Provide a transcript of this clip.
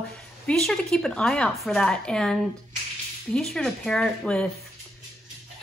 Be sure to keep an eye out for that, and be sure to pair it with